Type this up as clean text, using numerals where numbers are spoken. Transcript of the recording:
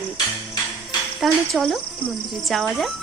তাহলে চলো মন্দিরে যাওয়া যাক।